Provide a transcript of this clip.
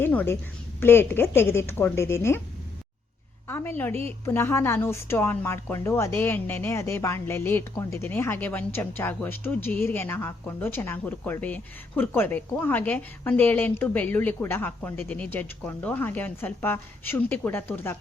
ನೋಡಿ ಪ್ಲೇಟ್ಗೆ ತೆಗೆದಿಟ್ಕೊಂಡಿದ್ದೀನಿ. ಆಮೇಲೆ ನೋಡಿ ಪುನಃ ನಾನು ಸ್ಟವ್ ಆನ್ ಮಾಡಿಕೊಂಡು ಅದೇ ಎಣ್ಣೆನೇ ಅದೇ ಬಾಣಲೆಯಲ್ಲಿ ಇಟ್ಕೊಂಡಿದ್ದೀನಿ. ಹಾಗೆ ಒಂದು ಚಮಚ ಆಗುವಷ್ಟು ಜೀರಿಗೆನ ಹಾಕ್ಕೊಂಡು ಚೆನ್ನಾಗಿ ಹುರ್ಕೊಳ್ಬೇಕು. ಹಾಗೆ ಒಂದು 7-8 ಬೆಳ್ಳುಳ್ಳಿ ಕೂಡ ಹಾಕ್ಕೊಂಡಿದ್ದೀನಿ ಜಜ್ಕೊಂಡು. ಹಾಗೆ ಒಂದು ಸ್ವಲ್ಪ ಶುಂಠಿ ಕೂಡ ತುರಿದು.